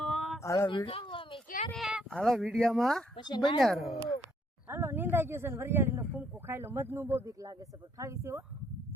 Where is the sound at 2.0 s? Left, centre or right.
Centre.